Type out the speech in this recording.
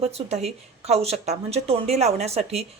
सुद्धाही खाऊ शकता. म्हणजे तोंडी लावण्यासाठी.